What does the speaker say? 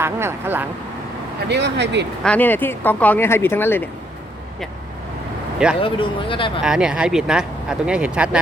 ลังน่ะข้างหลัง อันนี้ก็ไฮบริด เนี่ยที่กองกองเนี่ยไฮบริดทั้งนั้นเลยเนี่ย เห็นปะ เออไปดูมันก็ได้ป่ะ เนี่ยไฮบริดนะตรงเนี้ยเห็นชัดนะ